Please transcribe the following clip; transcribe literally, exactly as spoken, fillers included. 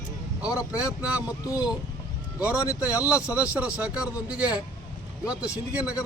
ಅವರ ಪ್ರಯತ್ನ ಮತ್ತು ಗೌರವಾನ್ವಿತ ಎಲ್ಲ ಸದಸ್ಯರ ಸಹಕಾರದೊಂದಿಗೆ ಇವತ್ತು ಸಿಂದಗಿ ನಗರ.